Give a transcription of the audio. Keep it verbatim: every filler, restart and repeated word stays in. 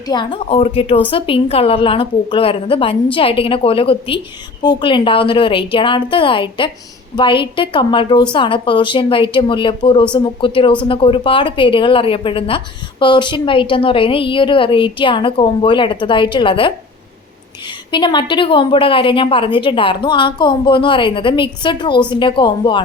ആണ് orchid rose. Pink കളറിലാണ് പൂക്കൾ വരുന്നത്. ബഞ്ചായിട്ട് ഇങ്ങനെ കൊല കൊത്തി പൂക്കൾ ഉണ്ടാകുന്നൊരു വെറൈറ്റിയാണ്. അടുത്തതായിട്ട് വൈറ്റ് കമ്മൽ റോസ് ആണ്. പേർഷ്യൻ വൈറ്റ്, മുല്ലപ്പൂ റോസ്, മുക്കുത്തി റോസ് എന്നൊക്കെ ഒരുപാട് പേരുകളിൽ അറിയപ്പെടുന്ന പേർഷ്യൻ വൈറ്റ് എന്ന് പറയുന്ന ഈ ഒരു വെറൈറ്റിയാണ് കോംബോയിൽ അടുത്തതായിട്ടുള്ളത്. പിന്നെ മറ്റൊരു കോംബോയുടെ കാര്യം ഞാൻ പറഞ്ഞിട്ടുണ്ടായിരുന്നു. ആ കോംബോ എന്ന് പറയുന്നത് മിക്സഡ് റോസിന്റെ കോംബോ ആണ്.